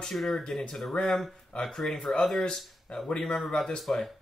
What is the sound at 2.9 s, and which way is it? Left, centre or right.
Speech, left.